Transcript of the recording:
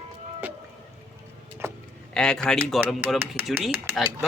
এক হাঁড়ি গরম গরম খিচুড়ি একদম।